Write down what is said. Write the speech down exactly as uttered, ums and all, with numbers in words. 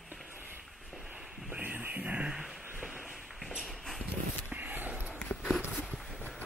Nobody in here.